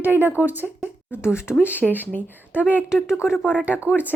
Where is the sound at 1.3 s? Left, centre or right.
Left.